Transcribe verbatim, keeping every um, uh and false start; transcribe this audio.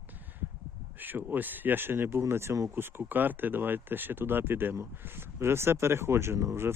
Що ось я ще не був на цьому куску карти, давайте ще туди підемо. Вже все переходжено, вже.